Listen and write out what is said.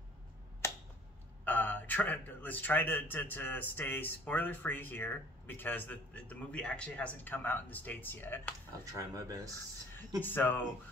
Let's try to stay spoiler free here because the movie actually hasn't come out in the States yet. I'll try my best. So.